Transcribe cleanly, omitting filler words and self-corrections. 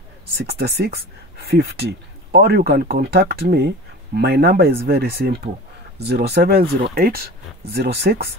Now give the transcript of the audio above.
66 50. Or you can contact me. My number is very simple, 0708 06.